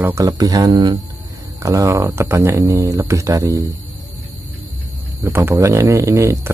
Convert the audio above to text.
Kalau kelebihan, kalau tebalnya ini lebih dari lubang bautnya ini.